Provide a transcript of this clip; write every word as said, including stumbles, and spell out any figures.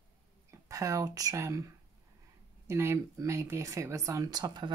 pearl trim. You know, maybe if it was on top of